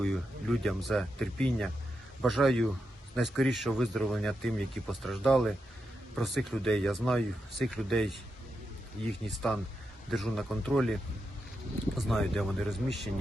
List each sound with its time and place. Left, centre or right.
0.0 s speech: centre
9.3 s speech: centre
11.9 s speech: centre